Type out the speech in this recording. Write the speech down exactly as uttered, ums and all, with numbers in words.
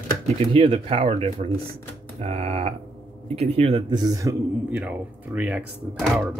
You can hear the power difference. Uh, you can hear that this is, you know, three x the power.